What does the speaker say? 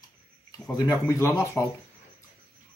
Vou fazer minha comida lá no asfalto.